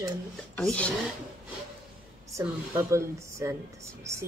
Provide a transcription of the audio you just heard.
And some bubbles and some.